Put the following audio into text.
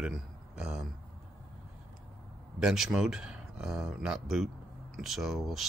In bench mode, not boot. So we'll